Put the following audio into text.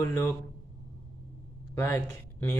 Look Like Me.